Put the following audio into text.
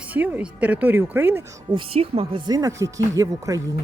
Всій території України у всіх магазинах, які є в Україні.